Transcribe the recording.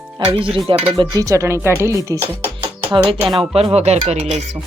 આવી જ રીતે આપણે બધી ચટણી કાઢી લીધી છે. હવે તેના ઉપર વઘાર કરી લઈશું.